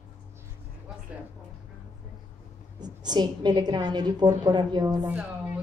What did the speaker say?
Sì, melegrane di porpora viola.